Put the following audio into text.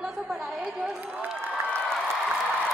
Aplauso para ellos.